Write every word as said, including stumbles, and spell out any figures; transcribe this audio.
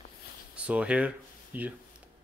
So here you